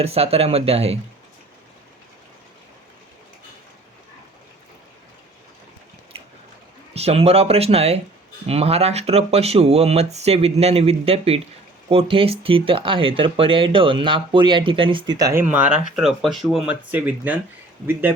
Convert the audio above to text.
साताऱ्यामध्ये आहे. 100वा प्रश्न आहे, महाराष्ट्र पशु व मत्स्य विज्ञान विद्यापीठ कोठे स्थित आहे? तर पर्याय ड नागपूर या ठिकाणी स्थित आहे महाराष्ट्र पशु व मत्स्य विज्ञान विद्यापीठ.